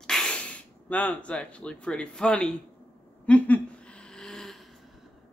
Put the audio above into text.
That was actually pretty funny.